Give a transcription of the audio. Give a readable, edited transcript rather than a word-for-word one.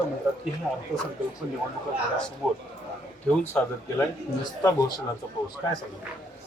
म्हणतात की हे अर्थसंकल्प निवडणुका डोळ्यासमोर ठेवून सादर केलाय, नुसता घोषणाचा पाऊस. काय सांगणार?